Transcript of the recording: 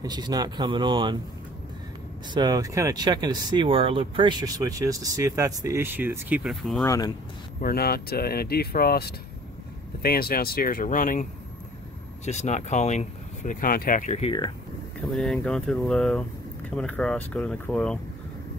And she's not coming on. So kind of checking to see where our low pressure switch is to see if that's the issue that's keeping it from running. We're not in a defrost. The fans downstairs are running, just not calling for the contactor here. Coming in, going through the low, coming across, going to the coil.